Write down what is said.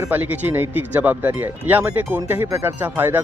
पालिकेची नैतिक जबाबदारी आहे. यामध्ये कोणत्याही प्रकारचा फायदा.